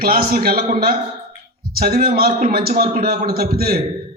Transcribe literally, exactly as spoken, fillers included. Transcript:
క్లాసులకు వెళ్లకుండా చదివే మార్కులు మంచి మార్కులు రాకుండా తప్పితే.